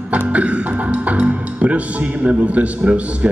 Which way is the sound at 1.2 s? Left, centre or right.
Right.